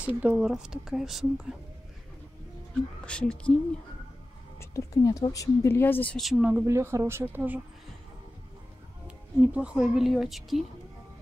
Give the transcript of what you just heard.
10 долларов такая сумка. Кошельки. Что только нет. В общем, белья здесь очень много. Белье хорошее тоже. Неплохое белье, очки.